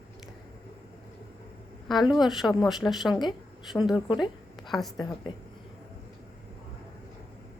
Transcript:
আলু আর সব মশলার সঙ্গে সুন্দর করে ভাজতে হবে।